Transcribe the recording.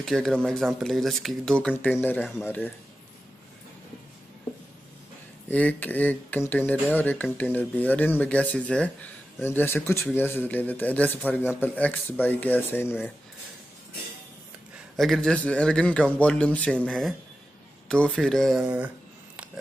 कि अगर हम एग्जांपल लें, जैसे कि दो कंटेनर है हमारे, एक कंटेनर है और एक कंटेनर भी है, और इनमें गैसेज है, जैसे कुछ भी गैसेज ले लेते हैं, जैसे for example X Y gas है इनमें। अगर इनका वॉल्यूम सेम है तो फिर।